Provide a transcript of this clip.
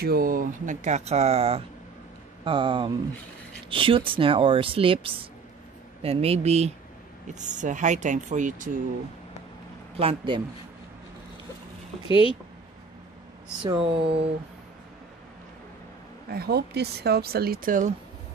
Nagkaka shoots na or slips, then maybe it's high time for you to plant them. Okay, so I hope this helps a little.